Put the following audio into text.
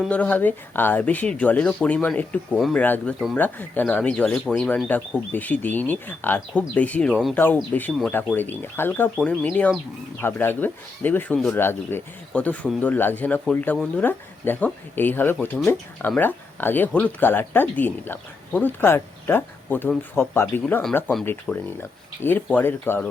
সুন্দর হবে। আর বেশি জলেরও পরিমাণ একটু কম রাখবে তোমরা, কেন আমি জলের পরিমাণটা খুব বেশি দিইনি আর খুব বেশি রঙটাও বেশি মোটা করে দিইনি, হালকা মিডিয়াম ভাব রাখবে, দেখবে সুন্দর রাখবে। কত সুন্দর লাগছে না ফুলটা বন্ধুরা? দেখো এইভাবে প্রথমে আমরা আগে হলুদ কালারটা দিয়ে নিলাম। হলুদ কালারটা প্রথম সব পাপড়িগুলো আমরা কমপ্লিট করে নিলাম। এর পরের।